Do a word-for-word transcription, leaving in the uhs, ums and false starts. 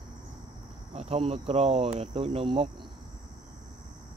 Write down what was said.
អាធំនៅក្រោយអាទូចនៅមុខ។